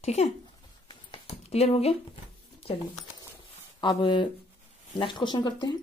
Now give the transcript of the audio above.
ठीक है, क्लियर हो गया। चलिए अब नेक्स्ट क्वेश्चन करते हैं।